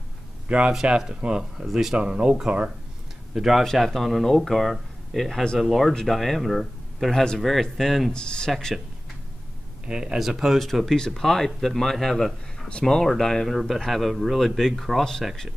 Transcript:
Drive shaft, well, at least on an old car, the drive shaft on an old car, it has a large diameter, but it has a very thin section, as opposed to a piece of pipe that might have a smaller diameter but have a really big cross section.